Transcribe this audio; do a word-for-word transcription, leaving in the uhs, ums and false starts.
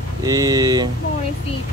Y... Pobrecito.